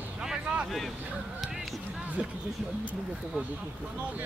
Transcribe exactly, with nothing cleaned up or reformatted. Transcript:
Z jakiegoś magicznego powodu.